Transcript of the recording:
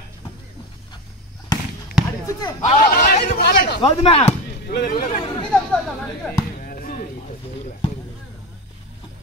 Gautama.